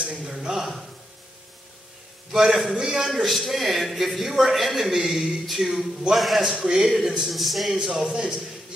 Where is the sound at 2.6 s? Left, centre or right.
Centre.